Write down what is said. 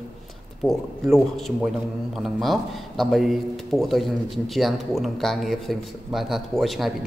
ថ្ពក់លួសជាមួយនឹងហ្នឹងមកដើម្បីថ្ពក់ទៅជញ្ជាំងថ្ពក់នឹងការងារផ្សេងបែរថាថ្ពក់ឲ្យឆ្ងាយពី។